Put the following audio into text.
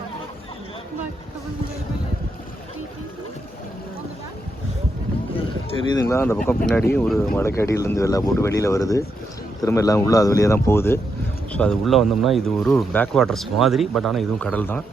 தெரியுதுங்களா? அந்த பக்கம் பின்னாடி ஒரு மலைக்கு அடியிலேருந்து எல்லாம் போட்டு வெளியில் வருது. திரும்ப எல்லாம் உள்ளே அது வழியாக தான் போகுது. ஸோ அது உள்ளே வந்தோம்னா இது ஒரு பேக் வாட்டர்ஸ் மாதிரி, பட் ஆனால் இதுவும் கடல் தான்.